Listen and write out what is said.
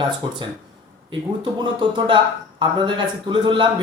কাজ করছেন। এই গুরুত্বপূর্ণ তথ্যটা আপনাদের কাছে তুলে ধরলাম।